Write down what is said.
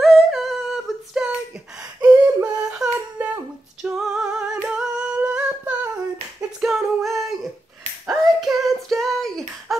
Love would stay in my heart. Now it's torn all apart. It's gone away. I can't stay.